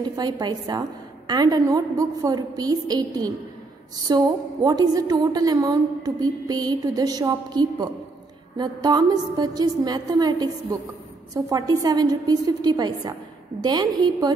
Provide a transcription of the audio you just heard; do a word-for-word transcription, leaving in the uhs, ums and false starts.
Twenty-five paisa and a notebook for rupees eighteen. So what is the total amount to be paid to the shopkeeper? Now Thomas purchased mathematics book, so forty-seven rupees fifty paisa. Then he purchased